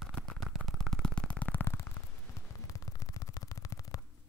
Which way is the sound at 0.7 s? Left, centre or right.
Centre.